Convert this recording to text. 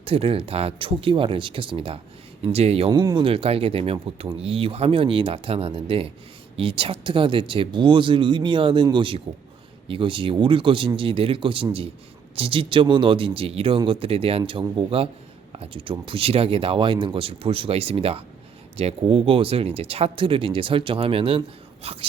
차트를 다 초기화를 시켰습니다. 이제 영웅문을 깔게 되면 보통 이 화면이 나타나는데 이 차트가 대체 무엇을 의미하는 것이고 이것이 오를 것인지 내릴 것인지 지지점은 어딘지 이런 것들에 대한 정보가 아주 좀 부실하게 나와 있는 것을 볼 수가 있습니다. 이제 그것을 이제 차트를 이제 설정하면은 확실히.